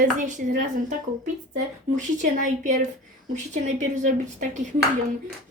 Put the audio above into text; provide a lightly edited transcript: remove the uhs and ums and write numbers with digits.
Zjeść razem taką pizzę, musicie najpierw zrobić takich milion.